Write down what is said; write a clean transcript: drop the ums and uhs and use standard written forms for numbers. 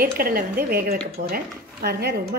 வேர்க்கடலை வந்து வேக வைக்க போகிறேன். பாருங்கள், ரொம்ப